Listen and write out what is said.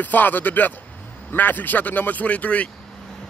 Father, the devil. Matthew chapter number 23.